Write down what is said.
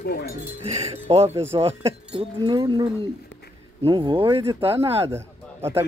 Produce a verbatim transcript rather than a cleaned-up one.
Ó, pessoal, tudo no, no... Não vou editar nada. Ó, tá.